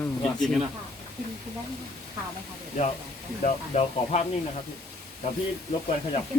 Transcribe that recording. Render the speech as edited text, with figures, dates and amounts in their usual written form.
กินจริงนะ กินได้ไหมคะขาวไหมคะ เดี๋ยวขอภาพนิ่งนะครับพี่เดี๋ยวพี่รบกวนขยับ